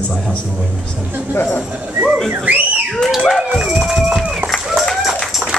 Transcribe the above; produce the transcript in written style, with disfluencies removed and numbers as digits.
Lighthouse in the Winter. So.